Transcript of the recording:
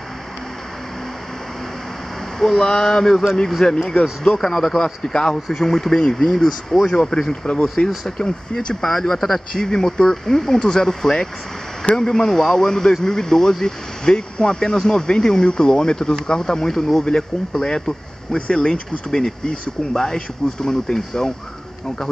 Olá, meus amigos e amigas do canal da Classificarro, sejam muito bem-vindos. Hoje eu apresento para vocês, isso aqui é um Fiat Palio Attractive motor 1.0 Flex, câmbio manual, ano 2012, veículo com apenas 91 mil quilômetros. O carro está muito novo, ele é completo, um excelente custo-benefício, com baixo custo-manutenção. É um carro